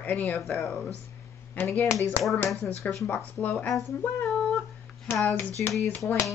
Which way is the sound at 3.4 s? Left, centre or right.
Left.